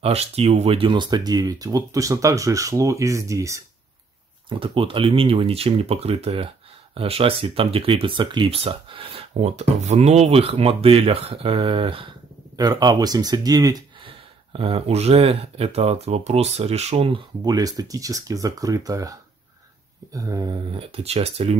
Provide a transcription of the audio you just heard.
HTUV-99. Вот точно так же шло и здесь. Вот такое вот алюминиевое, ничем не покрытое шасси, там, где крепится клипса. Вот. В новых моделях RA89 уже этот вопрос решен, более эстетически закрытая эта часть.